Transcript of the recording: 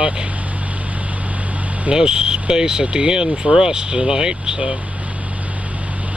No space at the inn for us tonight, so.